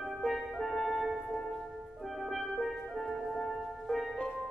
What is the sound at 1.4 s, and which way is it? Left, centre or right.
Music, centre.